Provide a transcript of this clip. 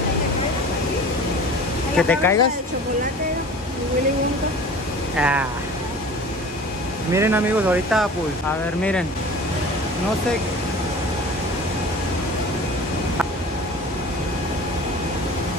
Que te caigas. De chocolate, Willy Wonka. Ah. Miren, amigos, ahorita pues, a ver, miren. No sé.